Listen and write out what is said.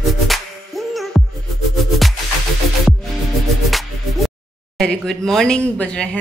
Very good morning, बज रहे हैं।